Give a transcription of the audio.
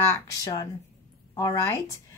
Action. All right.